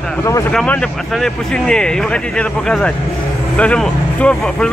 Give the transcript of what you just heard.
Потому что команды остальные посильнее, и вы хотите это показать. Поэтому кто